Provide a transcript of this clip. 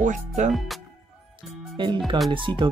Puesta el cablecito.